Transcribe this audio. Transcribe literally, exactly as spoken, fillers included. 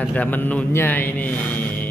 Ada menunya ini.